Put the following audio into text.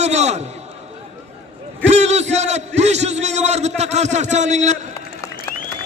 Bor. Plus yana 500 mingi bor, bitta qarsak chalinglar.